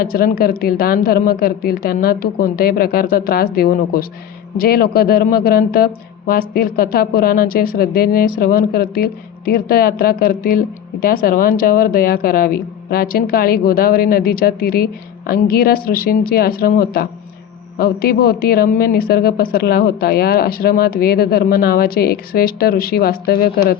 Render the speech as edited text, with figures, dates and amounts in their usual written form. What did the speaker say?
आचरण करतील, दानधर्म करतील त्यांना तू कोणत्याही प्रकारचा त्रास देऊ नकोस. जे लोक धर्मग्रंथ वाचतील, कथा पुराणांचे श्रद्धेने श्रवण करतील, तीर्थयात्रा करतील त्या सर्वांच्यावर दया करावी. प्राचीन काळी गोदावरी नदीच्या तीरी अंगिरस ऋषींचा आश्रम होता. अवतीभोवती रम्य निसर्ग पसरला होता. या आश्रमात वेदधर्म नावाचे एक श्रेष्ठ ऋषी वास्तव्य करत.